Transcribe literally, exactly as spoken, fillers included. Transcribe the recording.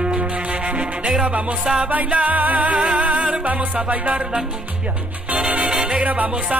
Negra, vamos a bailar, vamos a bailar la cumbia. Negra, vamos a